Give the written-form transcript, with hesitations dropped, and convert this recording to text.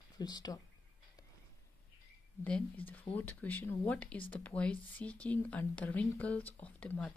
Full stop. Then is the fourth question, what is the poet seeking under the wrinkles of the mother?